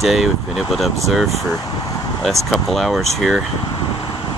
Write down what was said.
Day we've been able to observe for the last couple hours here.